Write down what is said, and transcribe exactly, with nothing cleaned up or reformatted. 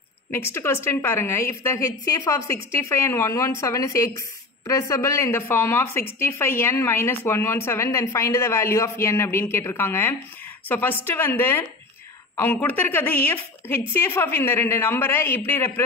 Next question பாருங்கள். If the H C F of sixty five and one one seven is expressible in the form of sixty five n minus one one seven, then find the value of n அப்படின்னு கேட்டிருக்காங்க. So first வந்து அவங்க கொடுத்துருக்கிறது if HCF of இந்த ரெண்டு நம்பரை இப்படி represent.